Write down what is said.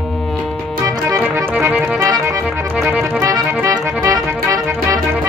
(no speech)